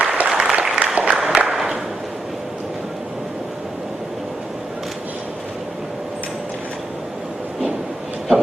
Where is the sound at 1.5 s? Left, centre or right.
Centre.